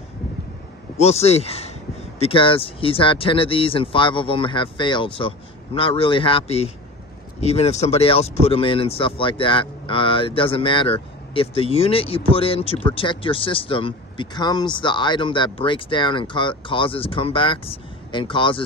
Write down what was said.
We'll see, because he's had 10 of these and 5 of them have failed. So I'm not really happy, even if somebody else put them in and stuff like that. It doesn't matter. If the unit you put in to protect your system becomes the item that breaks down and causes comebacks and causes